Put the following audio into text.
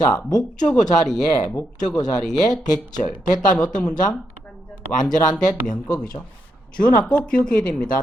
자, 목적어 자리에 that절. that 다음에 어떤 문장? 완전한 that 명격이죠. 주연아, 꼭 기억해야 됩니다.